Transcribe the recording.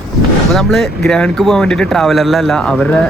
അപ്പോൾ നമ്മൾ ഗ്രഹൺക്ക് പോകാൻ വേണ്ടിയിട്ട് ട്രാവലറിലല്ല, അവരുടെ